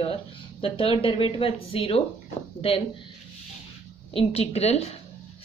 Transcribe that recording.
The third derivative at 0, then integral.